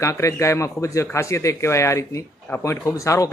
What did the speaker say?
કાંકરેજ ગાયમાં ખૂબ જ ખાસિયત એક કહેવાય આ રીતની. આ પોઈન્ટ ખૂબ સારો.